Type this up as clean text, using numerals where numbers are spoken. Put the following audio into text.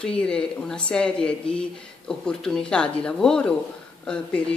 Offrire una serie di opportunità di lavoro per i